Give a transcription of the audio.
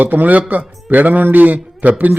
భూతముల యొక్క పీడ నుండి తప్పించు.